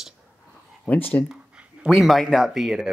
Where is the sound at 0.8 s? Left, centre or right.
Left.